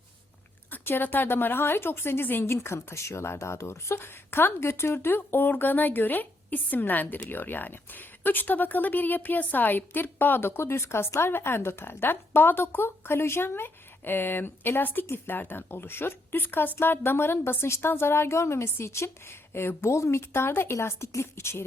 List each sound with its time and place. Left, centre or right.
0.7 s speech: left
2.5 s a woman's voice: left